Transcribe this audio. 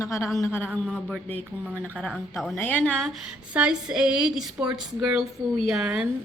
Nakaraang mga birthday kong mga nakaraang taon. Ayan ha, size 8, sports girl po yan.